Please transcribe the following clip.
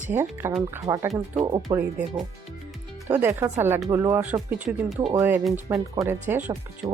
কারণ খাওয়াটা কিন্তু উপরেই দেব। তো দেখো সালাডগুলো আর সব কিছু কিন্তু ও অ্যারেঞ্জমেন্ট করেছে, সব কিছু।